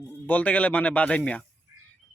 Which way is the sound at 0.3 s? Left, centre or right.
Left.